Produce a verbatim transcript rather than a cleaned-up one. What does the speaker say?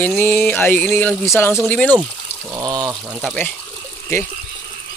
Ini air ini bisa langsung diminum. Oh, mantap eh. Oke.